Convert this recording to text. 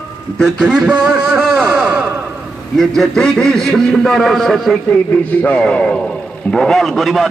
ଦେଖିବ ଆସ, ଇଏ ଯେତିକି ସୁନ୍ଦର ସେତିକି ବିଷ। ବୋବାଲ କରିବା।